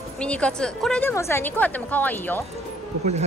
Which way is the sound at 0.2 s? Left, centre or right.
Centre.